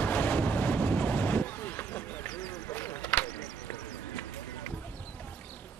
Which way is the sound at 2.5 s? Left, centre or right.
Left.